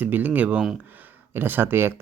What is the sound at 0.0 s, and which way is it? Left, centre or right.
Speech, right.